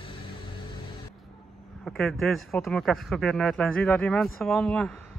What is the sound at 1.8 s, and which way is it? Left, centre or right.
Speech, centre.